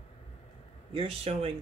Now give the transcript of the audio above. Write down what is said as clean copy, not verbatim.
You're showing